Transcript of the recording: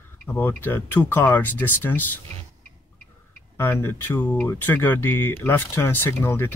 about 2 cars distance, and to trigger the left turn signal.